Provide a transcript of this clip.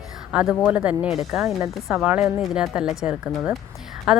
അതുപോലെ തന്നെ എടുക്കുക. ഇതിനകത്ത് സവാളയൊന്നും ഇതിനകത്തല്ല ചേർക്കുന്നത്. അത്.